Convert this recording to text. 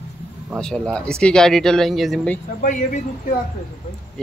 माशाल्लाह। इसकी क्या डिटेल रहेंगी अजीम भाई? सब भाई ये भी दूध के दांत पे है सब भाई।